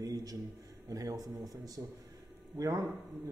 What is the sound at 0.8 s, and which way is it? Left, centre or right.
Speech, right.